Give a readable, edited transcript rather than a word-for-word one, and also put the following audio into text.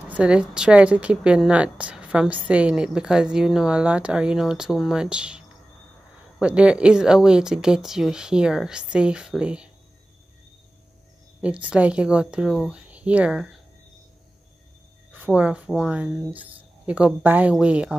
So they try to keep you not from saying it because you know a lot or you know too much. But there is a way to get you here safely. It's like you go through here. Four of Wands. You go by way of.